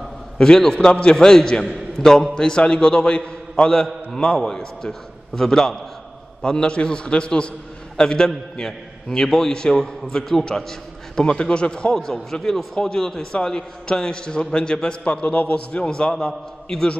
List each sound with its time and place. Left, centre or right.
0.4 s a man's voice: centre
3.8 s a man's voice: centre